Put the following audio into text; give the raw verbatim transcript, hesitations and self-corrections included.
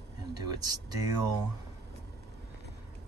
And do its deal.